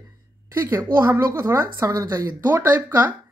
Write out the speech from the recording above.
ठीक है, वो हम लोग को थोड़ा समझना चाहिए। दो टाइप का।